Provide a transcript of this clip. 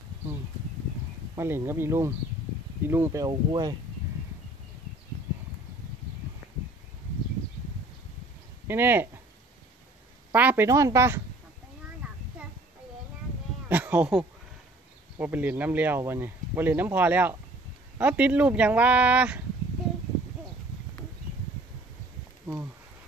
มาเล่นกับอีลุง อีลุงไปเอากล้วย นี่แน่ ป้าไปนอนป้า ไปนอนดอกเจ้า ไปเล่นน้ำแล้ว เอา บ่ไปเล่นนำแล้ววะนี่ บ่เล่นนำพ่อแล้ว เอาติดรูปหยังวะ